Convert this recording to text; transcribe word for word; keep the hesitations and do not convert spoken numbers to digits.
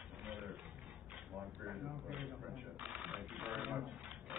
Another long period of uh, friendship. Thank you very much.